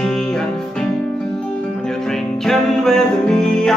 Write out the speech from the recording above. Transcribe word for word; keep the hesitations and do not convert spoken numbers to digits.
And free. When you're drinking with me.